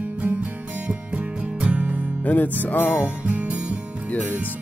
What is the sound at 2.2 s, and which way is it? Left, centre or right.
Speech, left.